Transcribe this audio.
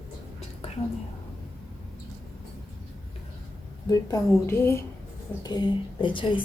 그러네요. 물방울이 이렇게 맺혀.